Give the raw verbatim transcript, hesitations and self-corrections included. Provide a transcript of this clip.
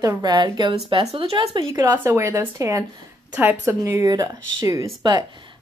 The red goes best with a dress, but you could also wear those tan types of nude shoes. But